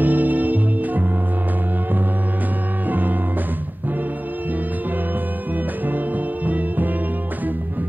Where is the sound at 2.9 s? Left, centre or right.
Right.